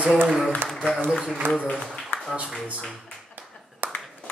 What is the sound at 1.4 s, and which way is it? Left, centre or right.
Speech, left.